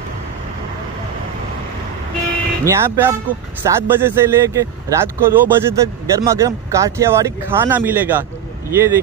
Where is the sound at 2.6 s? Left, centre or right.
Centre.